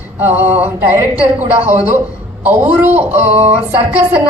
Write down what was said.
Director ಕೂಡ ಹೌದು. ಅವರು ಸರ್ಕಸ್ ಅನ್ನ.